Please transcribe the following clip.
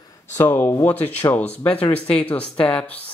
So what it shows: battery status, steps,